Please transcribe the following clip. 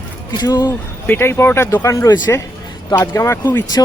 কিছু পেটাই পরোটার দোকান রয়েছে। তো আজকে আমার খুব ইচ্ছে।